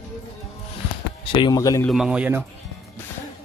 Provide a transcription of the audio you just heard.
Siya yung magaling lumangoy, ano.